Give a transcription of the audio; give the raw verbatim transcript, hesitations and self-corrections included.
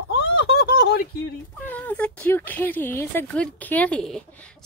Oh, what a cutie. Oh, it's a cute kitty. It's a good kitty.